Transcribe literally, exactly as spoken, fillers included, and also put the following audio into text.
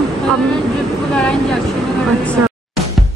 अब ड्रिप वगैरह, इंजेक्शन वगैरह। अच्छा।